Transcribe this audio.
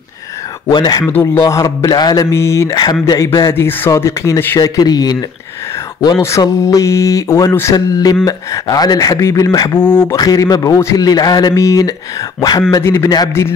ونحمد الله رب العالمين حمد عباده الصادقين الشاكرين، ونصلي ونسلم على الحبيب المحبوب خير مبعوث للعالمين محمد بن عبد.